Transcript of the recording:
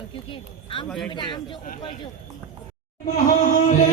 ક્યોંકિ આમ જો બેટા, આમ જો, ઉપર જો.